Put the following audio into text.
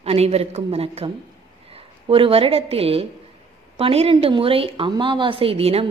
அனைவருக்கும் வணக்கம். ஒரு வருடத்தில் 12 முறை அமாவாசை தினம்.